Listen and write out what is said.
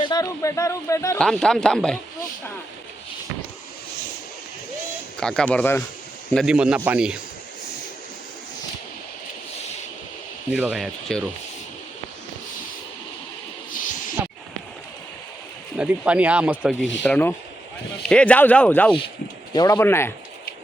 बेटा रुक, बेटा रुक, बेटा रुक. थांब थांब थांब बाय. काका भरता नदीमधना पाणी. नीट बघा ह्या चेहरो. नदीत पाणी हा मस्त की मित्रांनो. हे जाऊ जाऊ जाऊ, एवढा पण नाही.